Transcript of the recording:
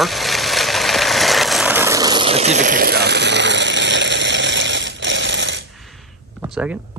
Let's see if it kicks out. One second.